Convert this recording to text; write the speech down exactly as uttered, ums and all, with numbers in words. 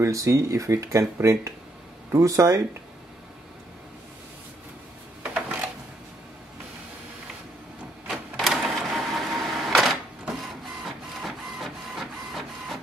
We'll see if it can print two side.